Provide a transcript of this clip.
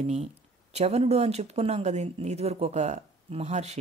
చ్యవనుడు అని చెప్పుకున్నాం కదా ఇదివరకు ఒక మహర్షి.